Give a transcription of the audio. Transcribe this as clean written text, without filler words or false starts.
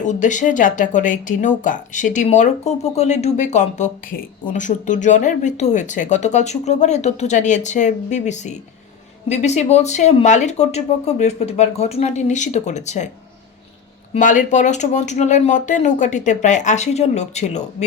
উদ্দেশ্যে যাত্রা করে একটি নৌকা। সেটি মরক্কো উপকূলে ডুবে কমপক্ষে ৬৯ জনের মৃত্যু হয়েছে। গতকাল শুক্রবার এ তথ্য জানিয়েছে বিবিসি। বিবিসি বলছে, মালির কর্তৃপক্ষ বৃহস্পতিবার ঘটনাটি নিশ্চিত করেছে। মালির পররাষ্ট্র মন্ত্রণালয়ের মতে, নৌকাটিতে প্রায় ৮০ জন লোক ছিল।